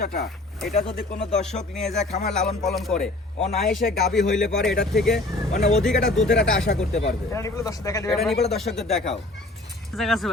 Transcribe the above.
এটা যদি কোনো দর্শক নিয়ে যায়, খামার লালন পালন করে, অনায়াসে গাভী হইলে পারে এটার থেকে মানে অধিক একটা দুধের একটা আশা করতে পারবে। এটা নিপল দর্শক দেখা দিবে। এটা নিয়ে দর্শকদের দেখাও। আছে।